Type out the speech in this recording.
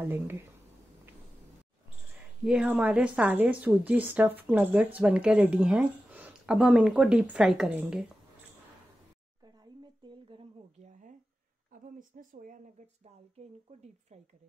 लेंगे। ये हमारे सारे सूजी स्टफ्ड नगेट्स बनके रेडी हैं। अब हम इनको डीप फ्राई करेंगे। कढ़ाई में तेल गरम हो गया है। अब हम इसमें सोया नगेट्स डाल के इनको डीप फ्राई करेंगे।